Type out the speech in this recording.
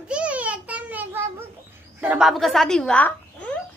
तेरा बाबू का शादी हुआ?